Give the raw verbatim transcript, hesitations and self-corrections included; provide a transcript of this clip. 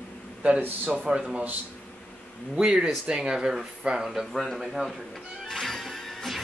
That is so far the most weirdest thing I've ever found of random encounters.